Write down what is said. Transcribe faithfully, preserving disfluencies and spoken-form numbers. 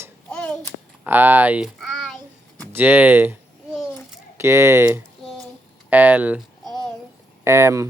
A I I J J K K L L M.